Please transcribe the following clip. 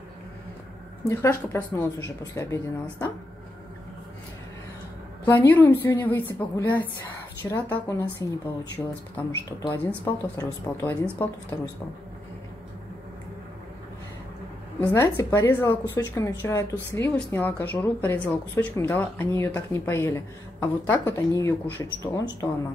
Зехрашка проснулась уже после обеденного сна. Планируем сегодня выйти погулять. Вчера так у нас и не получилось, потому что то один спал, то второй спал, то один спал, то второй спал. Вы знаете, порезала кусочками вчера эту сливу, сняла кожуру, порезала кусочками, дала, они ее так не поели. А вот так вот они ее кушают, что он, что она.